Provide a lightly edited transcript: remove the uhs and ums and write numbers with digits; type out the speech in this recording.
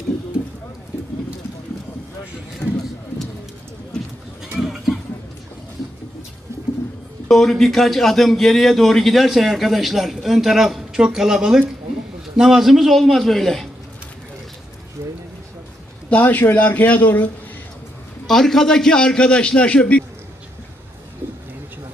Doğru birkaç adım geriye doğru gidersek arkadaşlar, ön taraf çok kalabalık. Namazımız olmaz böyle. Daha şöyle arkaya doğru. Arkadaki arkadaşlar şöyle bir